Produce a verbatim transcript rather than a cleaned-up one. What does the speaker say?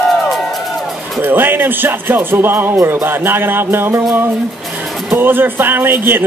Well, A and M shot the college football world by knocking off number one. Boys are finally getting.